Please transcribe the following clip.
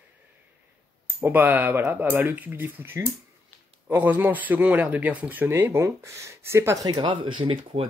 Bon bah voilà, le cube il est foutu. Heureusement le second a l'air de bien fonctionner. Bon, c'est pas très grave, je vais mettre quoi?